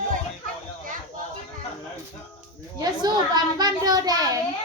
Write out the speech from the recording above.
อย่าสูบอันวันเดอร์แดง